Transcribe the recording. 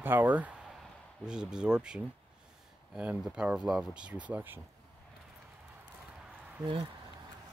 Power, which is absorption, and the power of love, which is reflection. Yeah.